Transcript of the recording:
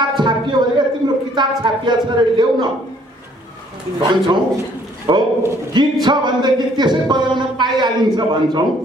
छापियो भने तिम्रो किताब छापिया छ रे ल्याउ न भन्छौँ, हो। गीत छ भनेदेखि त्यसै बजाउन पाइहालिन्छ भन्छौँ।